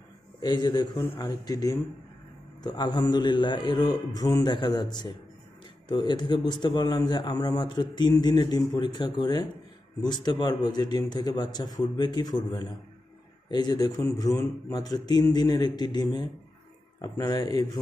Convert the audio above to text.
এই যে দেখুন আরেকটি ডিম, তো আলহামদুলিল্লাহ এরও ভ্রূণ দেখা যাচ্ছে। তো এ থেকে বুঝতে পারলাম যে আমরা মাত্র 3 দিনে ডিম পরীক্ষা করে বুঝতে পারবো যে ডিম থেকে বাচ্চা ফুটবে কি ফুটবে না। এই যে দেখুন ভ্রূণ, মাত্র 3 দিনের একটি ডিমে আপনারা এই ভ্রূণ।